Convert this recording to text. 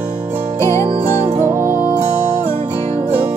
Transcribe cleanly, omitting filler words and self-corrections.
In the Lord you will.